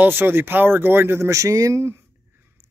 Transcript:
Also the power going to the machine.